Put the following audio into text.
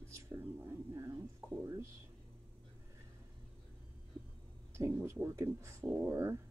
It's from right now, of course. Thing was working before.